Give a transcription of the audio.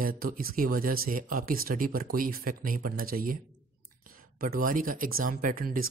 तो इसकी वजह से आपकी स्टडी पर कोई इफेक्ट नहीं पड़ना चाहिए। पटवारी का एग्ज़ाम पैटर्न।